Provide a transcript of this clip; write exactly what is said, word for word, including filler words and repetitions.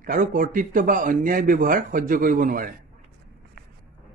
কাৰো কৰ্তৃত্ব বা অন্যায় ব্যৱহাৰ সহ্য কৰিব নোৱাৰে।